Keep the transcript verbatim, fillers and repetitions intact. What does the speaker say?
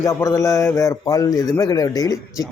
சாப்பிட்றதில்ல, வேறு பால் எதுவுமே கிடையாது. டெய்லி.